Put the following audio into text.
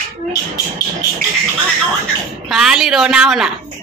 खाली रोना होना।